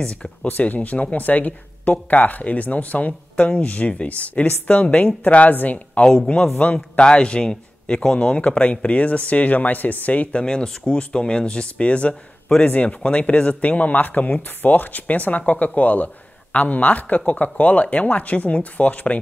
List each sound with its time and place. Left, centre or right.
0.0 s speech: left
0.5 s speech: left
6.0 s a man's voice: centre
6.6 s speech: left
7.0 s a man's voice: centre
10.4 s speech: centre